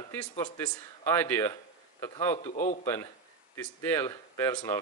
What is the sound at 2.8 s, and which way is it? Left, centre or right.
Speech, centre.